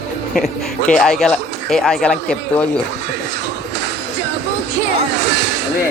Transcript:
KI กำลัง AI กำลังเก็บตัวอยู่ Double kill. นี่